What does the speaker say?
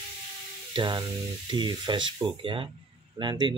dan di Facebook ya. Nanti.